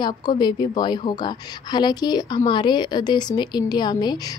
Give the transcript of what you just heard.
आपको baby boy होगा। हालांकि हमारे देश में, इंडिया में।